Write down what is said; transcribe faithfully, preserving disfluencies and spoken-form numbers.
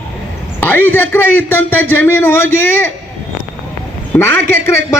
ಐದು ಎಕರೆ ಇದ್ದಂಥ ಜಮೀನು ಹೋಗಿ ನಾಲ್ಕು ಎಕರೆಗೆ.